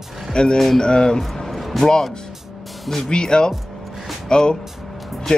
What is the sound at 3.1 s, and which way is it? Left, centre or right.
Speech, left.